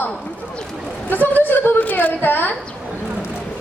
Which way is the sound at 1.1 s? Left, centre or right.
Left.